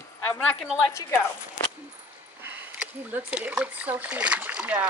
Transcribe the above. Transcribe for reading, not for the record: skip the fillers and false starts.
I'm not going to let you go. He looks at it. It looks so huge. Yeah.